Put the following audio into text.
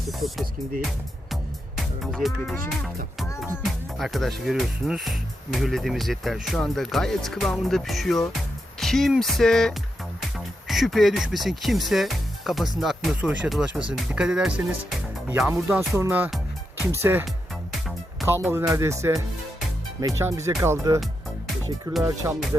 Çok keskin değil. Aramız yetmediği için. Tamam. Arkadaşlar görüyorsunuz, mühürlediğimiz etler şu anda gayet kıvamında pişiyor. Kimse şüpheye düşmesin, kimse kafasında aklında soru işareti ulaşmasın. Dikkat ederseniz yağmurdan sonra kimse kalmadı neredeyse. Mekan bize kaldı. Teşekkürler Çamlıca.